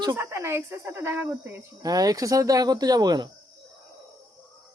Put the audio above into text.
সাথে না, এক্সের সাথে দেখা করতে গেছি। হ্যাঁ, এক্সের সাথে দেখা করতে যাবো কেন?